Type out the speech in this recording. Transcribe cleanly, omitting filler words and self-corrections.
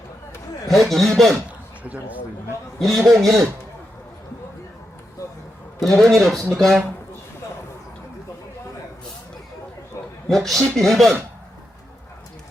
101번 101 101 없습니까? 61번.